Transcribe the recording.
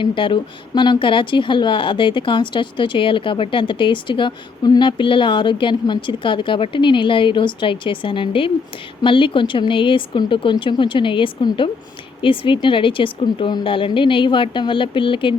తింటారు. మనం కరాచీ హల్వా అదైతే కార్న్స్టార్చ్తో చేయాలి కాబట్టి అంత టేస్ట్గా ఉన్న పిల్లల ఆరోగ్యానికి మంచిది కాదు కాబట్టి నేను ఇలా ఈరోజు ట్రై చేశానండి. మళ్ళీ కొంచెం నెయ్యి వేసుకుంటూ కొంచెం కొంచెం నెయ్యి వేసుకుంటూ ఈ స్వీట్ని రెడీ చేసుకుంటూ ఉండాలండి. నెయ్యి వాడటం వల్ల పిల్లలకి.